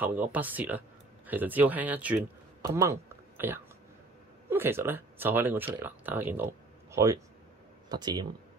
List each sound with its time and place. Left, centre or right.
0.0 s speech: centre